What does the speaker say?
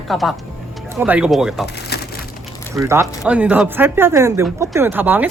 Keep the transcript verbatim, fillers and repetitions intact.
까박. 어, 나 이거 먹어야겠다. 불닭. 아니, 나 살 빼야 되는데 오빠 때문에 다 망했어.